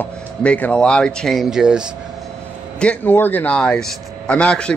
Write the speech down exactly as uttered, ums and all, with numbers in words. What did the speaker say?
Making a lot of changes, getting organized. I'm actually